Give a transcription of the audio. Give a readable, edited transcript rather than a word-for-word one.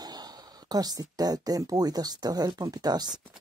Kassit täyteen puita, sitten on helpompi taas.